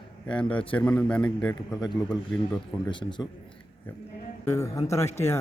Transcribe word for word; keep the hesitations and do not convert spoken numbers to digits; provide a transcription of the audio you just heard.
And uh, chairman and managing director for the Global Green Growth Foundation. So, yeah. ಅಂತಾರಾಷ್ಟ್ರೀಯ.